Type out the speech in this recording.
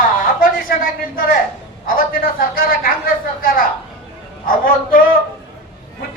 Opposition ಆಗಿ ನಿಲ್ತಾರೆ. ಅವತ್ತಿನ ಸರ್ಕಾರ ಕಾಂಗ್ರೆಸ್ ಸರ್ಕಾರ. ಅವತ್ತು.